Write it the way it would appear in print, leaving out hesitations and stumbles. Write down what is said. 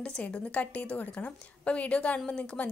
സൈഡും ഒന്ന് കട്ട് ചെയ്ത് കൊടുക്കണം. അപ്പോൾ വീഡിയോ കാണുമ്പോൾ നിങ്ങൾക്ക്